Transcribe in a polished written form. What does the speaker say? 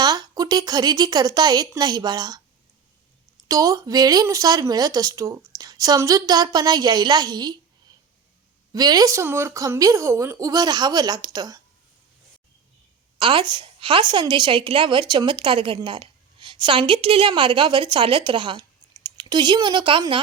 कुठे खरेदी करता येत नाही बाळा, तो वेळेनुसार मिळत असतो. समजूतदारपणा यायलाही वेळेसमोर खंबीर होऊन उभं राहावं लागतं. आज हा संदेश ऐकल्यावर चमत्कार घडणार. सांगितलेल्या मार्गावर चालत राहा, तुझी मनोकामना.